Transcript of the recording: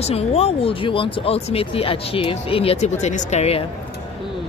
What would you want to ultimately achieve in your table tennis career?